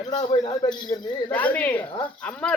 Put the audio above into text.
என்னடா போய் நான் பேசிட்டு இருக்கிற நீ? என்ன சாமி பேசிட்டு இருக்கிற? ஆ? அம்மா.